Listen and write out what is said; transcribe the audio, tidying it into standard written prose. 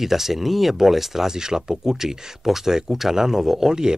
Da se nije bolest razišla po kući, pošto je kuća nanovo olijepljena.